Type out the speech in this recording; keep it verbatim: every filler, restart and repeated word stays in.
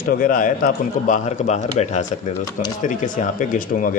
वगैरह आए तो आप उनको बाहर का बाहर बैठा सकते हैं दोस्तों। इस तरीके से यहाँ पे गेस्ट रूम वगैरह।